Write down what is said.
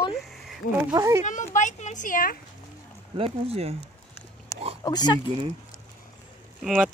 Mabait. Mabait man siya. Like mo siya. Og sa Mga.